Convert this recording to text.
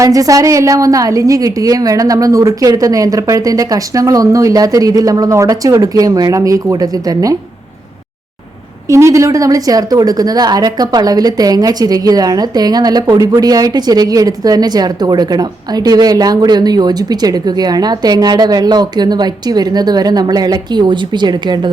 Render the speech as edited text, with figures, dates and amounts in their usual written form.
പഞ്ചസാരയെല്ലാം ഒന്ന് അലിഞ്ഞ് കിട്ടുകയും വേണം. നമ്മൾ നുറുക്കിയെടുത്ത നേന്ത്രപ്പഴത്തിന്റെ കഷ്ണങ്ങളൊന്നും ഇല്ലാത്ത രീതിയിൽ നമ്മളൊന്ന് ഉടച്ചു കൊടുക്കുകയും വേണം ഈ കൂട്ടത്തിൽ തന്നെ. ഇനി ഇതിലോട്ട് നമ്മൾ ചേർത്ത് കൊടുക്കുന്നത് അരക്കപ്പ് അളവിൽ തേങ്ങ ചിരകിയതാണ്. തേങ്ങ നല്ല പൊടി പൊടിയായിട്ട് ചിരകിയെടുത്ത് തന്നെ ചേർത്ത് കൊടുക്കണം. എന്നിട്ട് ഇവയെല്ലാം കൂടി ഒന്ന് യോജിപ്പിച്ചെടുക്കുകയാണ്. ആ തേങ്ങയുടെ വെള്ളമൊക്കെ ഒന്ന് വറ്റി വരുന്നത് വരെ നമ്മൾ ഇളക്കി യോജിപ്പിച്ചെടുക്കേണ്ടത്.